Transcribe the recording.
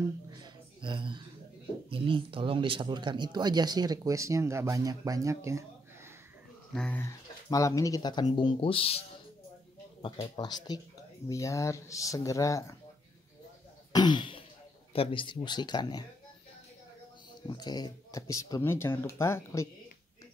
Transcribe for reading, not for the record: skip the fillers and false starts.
Ini tolong disalurkan. Itu aja sih requestnya, nggak banyak-banyak ya. Nah, malam ini kita akan bungkus pakai plastik biar segera terdistribusikan ya. Oke, tapi sebelumnya jangan lupa klik.